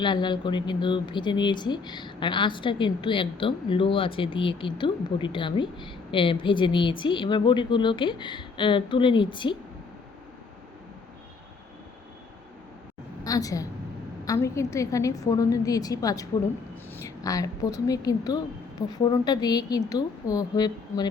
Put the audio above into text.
লাল লাল করে কিন্তু ভেজে নিয়েছি। আর আঁচটা কিন্তু একদম লো আঁচে দিয়ে কিন্তু বড়িটা আমি ভেজে নিয়েছি। এবার বড়িগুলোকে তুলে নিচ্ছি। আচ্ছা, আমি কিন্তু এখানে ফোড়নে দিয়েছি 5 ফোড়ন। আর প্রথমে কিন্তু ফোড়নটা দিয়ে কিন্তু হয়ে মানে।